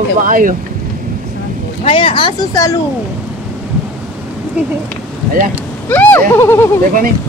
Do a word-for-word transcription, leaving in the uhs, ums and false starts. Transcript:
Vaya, a su salud. Allá. Allá. Stephanie.